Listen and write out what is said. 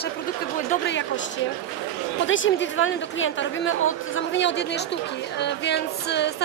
Produkty były dobrej jakości. Podejście indywidualne do klienta robimy od zamówienia od jednej sztuki, więc.